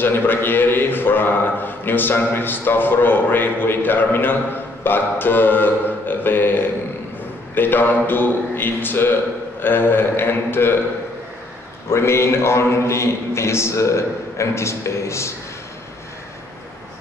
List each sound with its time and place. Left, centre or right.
0.0 s a man's voice: left
11.9 s a man's voice: left